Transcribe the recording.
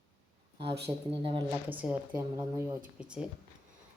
ആവശ്യത്തിനുള്ള വെള്ളമൊക്കെ ചേർത്ത് നമ്മളൊന്ന് യോജിപ്പിച്ച്.